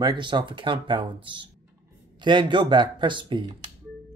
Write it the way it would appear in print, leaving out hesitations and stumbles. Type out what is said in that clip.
Microsoft account balance. Then go back, press B.